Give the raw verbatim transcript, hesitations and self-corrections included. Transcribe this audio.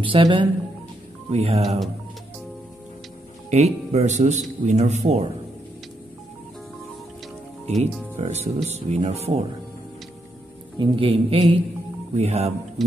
Seven, we have eight versus winner four. eight versus winner four. In game eight, we have